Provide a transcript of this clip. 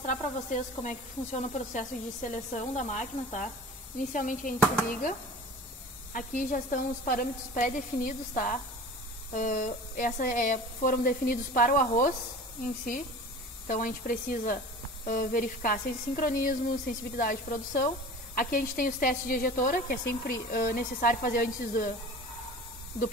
Mostrar para vocês como é que funciona o processo de seleção da máquina, tá? Inicialmente a gente liga. Aqui já estão os parâmetros pré-definidos, tá? Foram definidos para o arroz em si. Então a gente precisa verificar sincronismo, sensibilidade de produção. Aqui a gente tem os testes de ejetora, que é sempre necessário fazer antes do